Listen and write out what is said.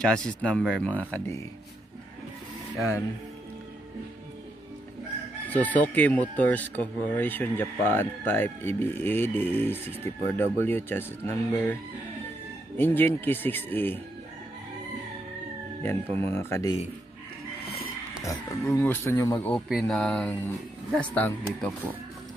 Chassis number mga kadi. Yan. Suzuki Motors Corporation Japan, Type EBA DE64W, chassis number, engine K6E. Yan po mga kadi. Kung gusto nyo mag-open ng gas tank, dito po.